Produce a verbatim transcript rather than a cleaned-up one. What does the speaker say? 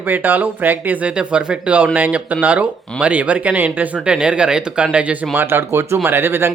పీఠాలు ప్రాక్టీస్ అయితే పర్ఫెక్ట్గా ఉన్నాయని చెప్తున్నారు. మరి ఎవరికైనా ఇంట్రెస్ట్ ఉంటే నేరుగా రైతు కాంటాక్ట్ చేసి మాట్లాడుకోవచ్చు. మరి అదేవిధంగా.